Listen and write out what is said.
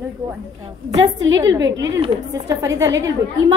Just little bit, little bit, Sister Farida, little bit.